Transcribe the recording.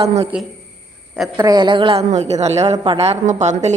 നോക്കി, എത്ര ഇലകളാന്ന് നോക്കി, നല്ലപോലെ പടാർന്ന് പന്തലി.